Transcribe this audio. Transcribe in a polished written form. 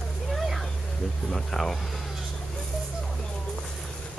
นี่คือมะขาว